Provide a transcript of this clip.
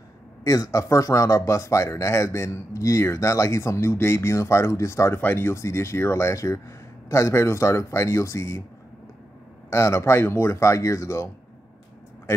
is a first round or bust fighter. And that has been years. Not like he's some new debuting fighter who just started fighting UFC this year or last year. Tyson Pedro started fighting UFC, I don't know, probably even more than 5 years ago.